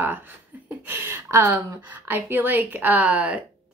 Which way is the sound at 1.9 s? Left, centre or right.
Right.